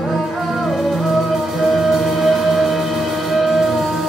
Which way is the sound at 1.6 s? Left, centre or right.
Centre.